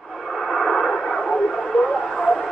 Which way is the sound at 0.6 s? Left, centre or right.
Centre.